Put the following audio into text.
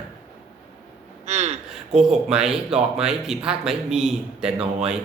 อืม โกหกไหมหลอกไหมผิดพลาดไหมมีแต่น้อย